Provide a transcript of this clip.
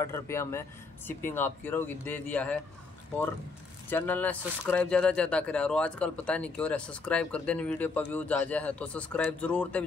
रुपया में, शिपिंग आपकी रहोगी, दे दिया है। और चैनल ने सब्सक्राइब ज़्यादा से ज़्यादा करा करो, आजकल पता नहीं क्यों रहा, सब्सक्राइब कर देने, वीडियो पर व्यूज आ जाए है तो सब्सक्राइब जरूर ते।